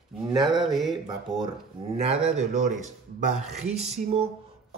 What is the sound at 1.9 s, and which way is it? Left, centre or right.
Speech, right.